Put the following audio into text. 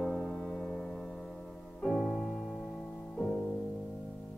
(no speech)